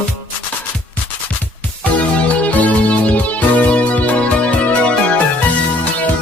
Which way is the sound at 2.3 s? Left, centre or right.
Left.